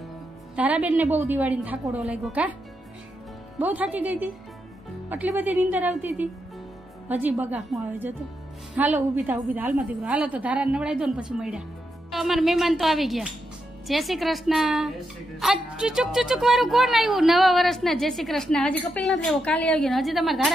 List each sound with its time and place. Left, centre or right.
0.6 s a woman's voice: centre
3.5 s a woman's voice: centre